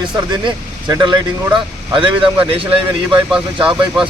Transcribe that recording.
ఇస్తారు దీన్ని central lighting కూడా. అదేవిధంగా నేషనల్ హైవే ఈ బైపాస్ నుంచి ఆ బైపాస్.